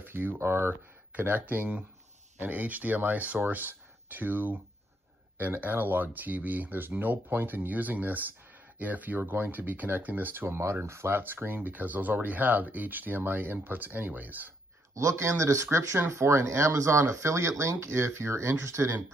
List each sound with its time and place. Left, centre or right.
0.0 s speech: right
1.1 s speech: right
5.6 s speech: right
10.6 s speech: right
11.1 s speech: right
15.0 s speech: right